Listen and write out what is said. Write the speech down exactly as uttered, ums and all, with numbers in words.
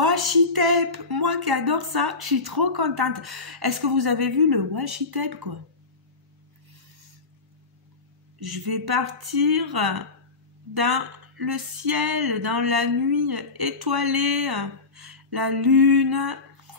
Washi tape, moi qui adore ça, je suis trop contente. Est-ce que vous avez vu le washi tape, quoi? Je vais partir dans le ciel, dans la nuit étoilée, la lune.